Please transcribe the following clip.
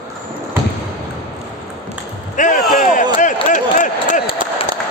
Evet.